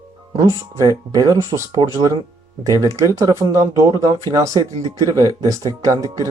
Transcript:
Rus ve Belaruslu sporcuların devletleri tarafından doğrudan finanse edildikleri ve desteklendikleri.